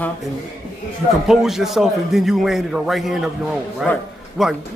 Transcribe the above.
And you composed yourself, and then you landed a right hand of your own, right? Right. Like,